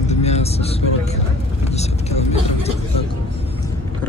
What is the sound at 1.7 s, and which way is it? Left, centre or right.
Vehicle, centre.